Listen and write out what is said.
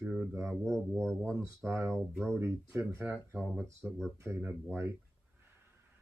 World War I style Brodie tin hat helmets that were painted white.